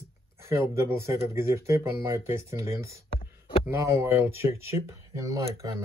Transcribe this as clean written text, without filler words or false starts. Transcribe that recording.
Help double-sided adhesive tape on my testing lens. Now I'll check chip in my camera.